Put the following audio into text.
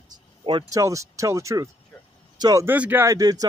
Or tell the truth. Sure. So this guy did something.